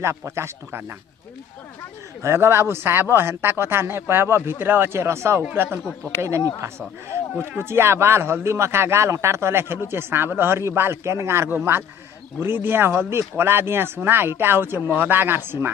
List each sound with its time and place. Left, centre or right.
0.0 s speech: right
2.2 s speech: right